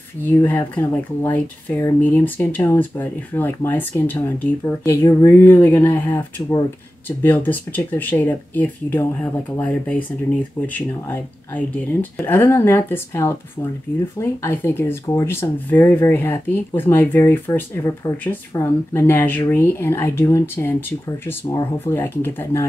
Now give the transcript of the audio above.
If you have kind of like light, fair, medium skin tones, but if you're like my skin tone and deeper, yeah, you're really gonna have to work to build this particular shade up if you don't have like a lighter base underneath, which, you know, I didn't. But other than that, this palette performed beautifully. I think it is gorgeous. I'm very, very happy with my very first ever purchase from Menagerie, and I do intend to purchase more. Hopefully I can get that